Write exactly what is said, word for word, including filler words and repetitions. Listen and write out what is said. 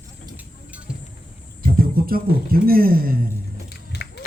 자, 배꼽 잡고 경례.